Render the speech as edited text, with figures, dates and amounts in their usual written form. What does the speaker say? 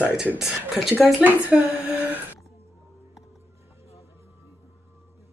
Excited. Catch you guys later.